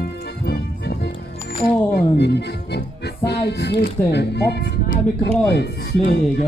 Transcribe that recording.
Und Seitschritte, optional mit Kreuz, Schläge.